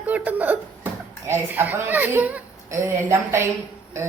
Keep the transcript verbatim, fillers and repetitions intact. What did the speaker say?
കൂട്ടുന്നത്. Guys, അപ്പൊ നമുക്ക് ഏഹ്, എല്ലാം ടൈം.